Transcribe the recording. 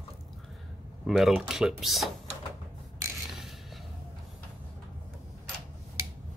Metal clips.